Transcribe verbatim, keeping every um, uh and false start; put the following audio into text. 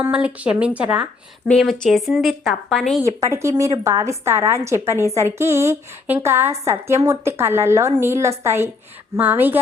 మమ్మల్ని క్షమించరా? మేము చేసింది తప్పని ఇప్పటికీ మీరు భావిస్తారా అని చెప్పనేసరికి ఇంకా సత్యమూర్తి కళ్ళల్లో నీళ్ళొస్తాయి. మామయ్య.